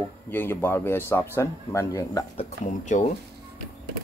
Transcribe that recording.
យើងច្របល់វាឲ្យសព្វសិនបានយើងដាក់ទឹកឃ្មុំចូល។